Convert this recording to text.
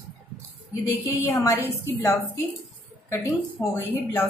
ये देखिए, ये हमारी इसकी ब्लाउज की कटिंग हो गई है। ब्लाउज।